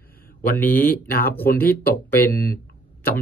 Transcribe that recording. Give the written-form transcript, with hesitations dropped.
วันนี้นะครับคนที่ตกเป็นจำ